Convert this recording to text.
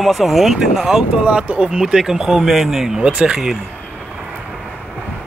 Als een hond in de auto laten of moet ik hem gewoon meenemen? Wat zeggen jullie?